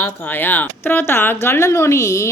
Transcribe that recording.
కాయ. తర్వాత గళ్ళలోని